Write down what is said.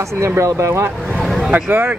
In the umbrella, but I gotta